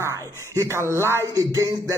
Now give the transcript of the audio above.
He can lie against the